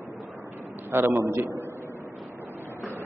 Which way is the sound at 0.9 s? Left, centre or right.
Right.